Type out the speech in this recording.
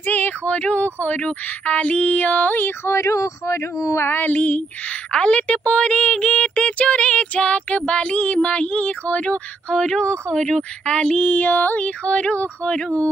যে সৰু সৰু আলি ঐ সৰু সৰু আলি, আলিত পৰি গীত জোৰে জাক বালি মাহী সৰু সৰু সৰু আলি ঐ সৰু সৰু।